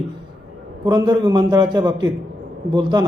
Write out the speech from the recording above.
पुरंदर विमानतळाच्या बाबतीत बोलताना.